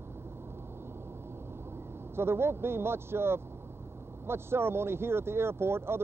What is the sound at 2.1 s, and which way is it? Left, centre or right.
Speech, right.